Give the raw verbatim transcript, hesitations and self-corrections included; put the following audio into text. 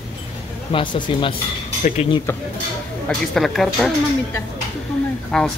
Más así, más pequeñito. Aquí está la carta. No, mamita, tú come. Vamos.